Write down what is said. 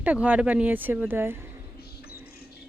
একটা ঘর বানিয়েছে বোধহয়।